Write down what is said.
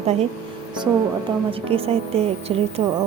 आहे. सो आता माझे केस आहेत ते ॲक्च्युली.